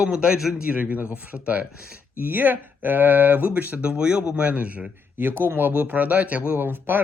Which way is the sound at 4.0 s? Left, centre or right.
Centre.